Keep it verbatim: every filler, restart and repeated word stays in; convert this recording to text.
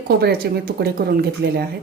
खोबऱ्याचे मी तुकडे करून घेतलेले आहेत.